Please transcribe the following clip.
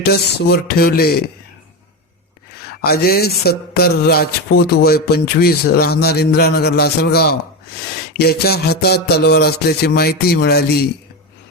स्टेटसवर ठेवले. अजय सत्तर राजपूत, वय 25, राहणार इंदिरानगर, लासलगाव याच्या हातात तलवार असल्याची माहिती मिळाली.